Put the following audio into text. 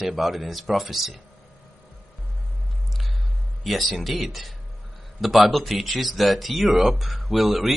About it in its prophecy? Yes, indeed. The Bible teaches that Europe will